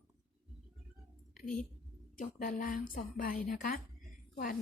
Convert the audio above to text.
อันนี้ จกด้านล่าง2ใบนะคะ วาด